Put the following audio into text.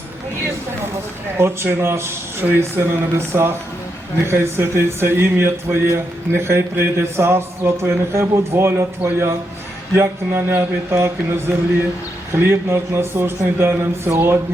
Воістину воскрес! Отче наш, що єси на небесах, нехай святиться ім'я Твоє, нехай прийде царство Твоє, нехай буде воля Твоя, як на небі, так і на землі. Хліб наш насущний дай нам сьогодні.